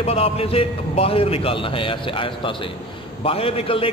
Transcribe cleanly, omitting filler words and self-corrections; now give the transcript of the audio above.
बाद आपने इसे बाहर निकालना है, ऐसे आहिस्ता से बाहर निकलने।